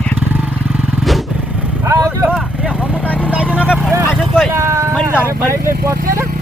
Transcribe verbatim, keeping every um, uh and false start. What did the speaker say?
હા, આવજો. એ હોમો તાકી તાકી ના કે ભટકાશે તોય. મરી જાઓ, મરી. બાઈક લઈને પહોંચશે ને.